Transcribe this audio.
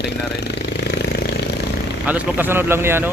Na rin. Halos magkasunod lang niya, no?